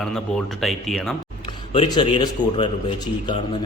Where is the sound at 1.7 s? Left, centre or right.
Centre.